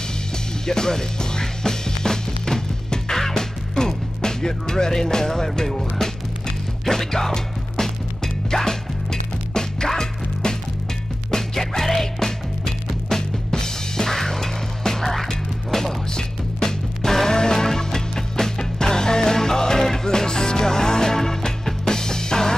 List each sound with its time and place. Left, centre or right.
0.7 s music: centre
6.9 s music: centre
11.2 s music: centre